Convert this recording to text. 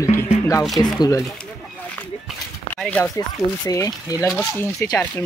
की, गांव के स्कूल वाली। हमारे गांव से स्कूल से ये लगभग 3 से 4 किलोमीटर।